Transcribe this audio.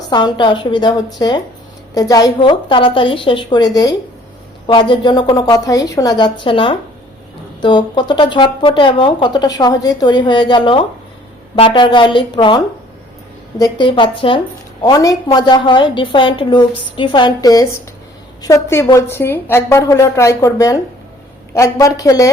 সাউন্ডটা অসুবিধা হচ্ছে। তো যাই হোক, তাড়াতাড়ি শেষ করে দেই, ওয়াজের জন্য কোনো কথাই শোনা যাচ্ছে না। তো কতটা ঝটপটে এবং কতটা সহজেই তৈরি হয়ে গেল butter garlic prawn, দেখতেই পাচ্ছেন। অনেক মজা হয়, different looks, different test. সত্যি বলছি, একবার হলেও ট্রাই করবেন। একবার খেলে।